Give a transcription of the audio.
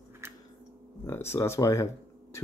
So that's why I have